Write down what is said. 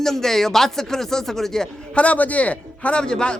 거예요. 마스크를 써서 그러지. 할아버지, 할아버지.